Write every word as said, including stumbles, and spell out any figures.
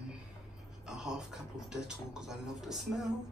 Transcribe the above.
A half cup of Dettol because I love the smell.